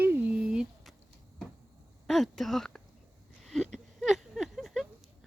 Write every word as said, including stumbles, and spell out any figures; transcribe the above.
Привіт. А так.